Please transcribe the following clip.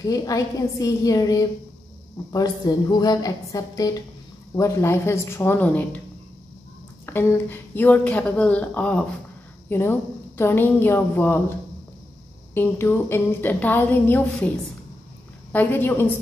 Okay, I can see here a person who have accepted what life has thrown on it, and you are capable of, you know, turning your world into an entirely new phase. Like that, you